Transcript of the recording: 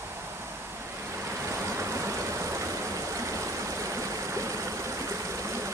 (no speech)